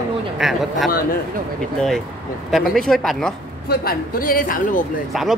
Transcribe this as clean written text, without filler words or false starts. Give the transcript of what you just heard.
รถพับ ประมาณนั้น บิดเลย แต่มันไม่ช่วยปั่นเนาะ ช่วยปั่นตัวนี้ได้3ระบบเลย 3ระ